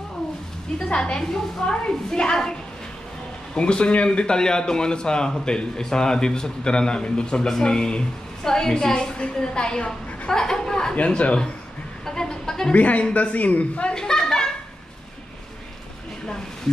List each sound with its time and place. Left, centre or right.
0.7 s a man's voice: left
3.5 s a man's voice: left
11.0 s a man's voice: left
12.1 s a sound: centre
12.7 s a man's voice: left
13.9 s a sound: centre